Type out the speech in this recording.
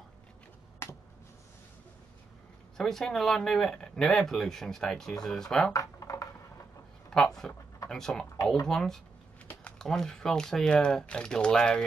So we've seen a lot of new evolution stages as well. Apart from, and some old ones. I wonder if we'll see a Galarian.